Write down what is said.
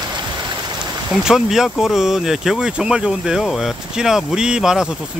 홍천 미악골은 계곡이 정말 좋은데요. 특히나 물이 많아서 좋습니다.